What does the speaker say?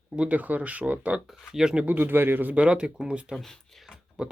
Буде хорошо. А так, я ж не буду двері розбирати комусь там. Бо